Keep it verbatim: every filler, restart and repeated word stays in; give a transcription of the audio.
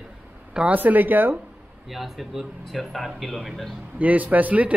कहाँ से लेके आए हो? यहाँ से दूर छः सात किलोमीटर। ये स्पेशलिस्ट।